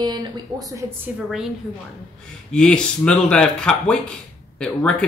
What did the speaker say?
And we also had Severine who won. Yes, middle day of Cup Week. That